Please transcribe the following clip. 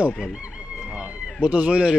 No problem. Bo to z wojlery.